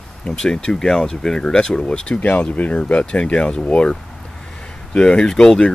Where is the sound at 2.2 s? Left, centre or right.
Left.